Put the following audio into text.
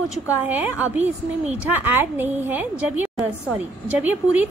हो चुका है, अभी इसमें मीठा ऐड नहीं है। जब ये पूरी